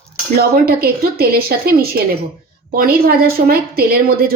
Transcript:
লবণটাকে একটু তেলের সাথে মিশিয়ে নেব। পনির ভাজার সময় তেলের মধ্যে।